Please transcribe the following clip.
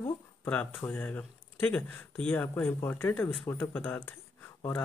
वो प्राप्त हो जाएगा। ठीक है, तो ये आपका इम्पोर्टेंट विस्फोटक पदार्थ है। और।